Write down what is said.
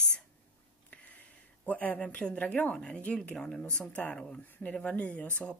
Och även plundra granen, julgranen och sånt där. Och när det var nyår så hoppade